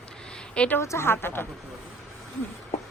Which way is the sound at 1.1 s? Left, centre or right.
Left.